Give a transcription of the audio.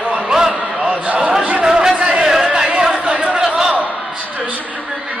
아, 진짜. 진짜 열심히 준비했는데.